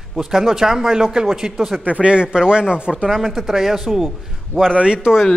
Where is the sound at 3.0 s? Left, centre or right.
Centre.